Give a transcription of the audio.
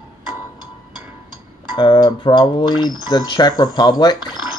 Probably the Czech Republic.